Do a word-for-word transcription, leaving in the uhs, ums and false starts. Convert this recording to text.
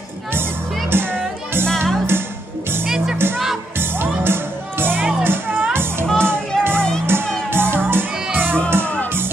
Not a chicken. A mouse. It's a frog. Yeah, it's a frog. Oh, yeah. Yeah.